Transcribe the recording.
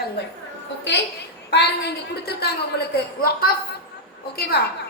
Okay, பாருங்க, இங்க கொடுத்துருக்காங்க உங்களுக்கு வக்ஃப். ஓகேவா?